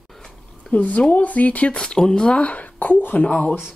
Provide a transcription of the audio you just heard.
So sieht jetzt unser Kuchen aus.